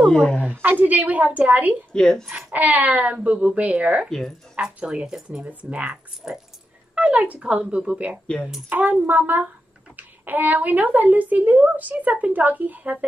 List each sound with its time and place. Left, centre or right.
0.0 s a woman's voice: centre
0.6 s speech: right
2.0 s a woman's voice: centre
2.2 s speech: right
4.8 s speech: centre
5.5 s speech: right
8.6 s speech: right